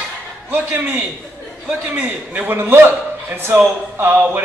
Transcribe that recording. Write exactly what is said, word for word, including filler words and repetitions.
Look at me, look at me. And they wouldn't look. And so uh, what